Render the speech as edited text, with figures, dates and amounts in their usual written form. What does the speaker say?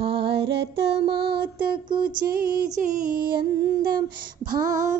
భారతమాతకు జై జై అందం.